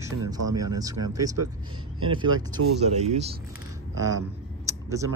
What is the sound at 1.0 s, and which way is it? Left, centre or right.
Speech, centre.